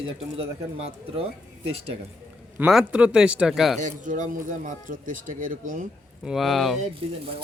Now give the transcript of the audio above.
এই যে একটা মোজা দেখেন, মাত্র 23 টাকা। মাত্র 23 টাকা। এক জোড়া মোজা মাত্র 23 টাকা। এরকম ওয়াও, অনেক ডিজাইন ভাই।